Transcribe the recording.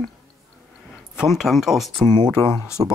Vom Tank aus zum Motor, so